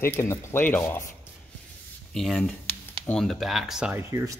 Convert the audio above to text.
Taking the plate off, and on the back side, here's